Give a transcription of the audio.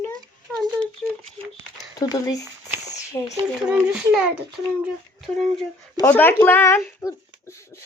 To do list şey. Dur, turuncusu nerede? Turuncu. Turuncu. Bu Odaklan. Bu.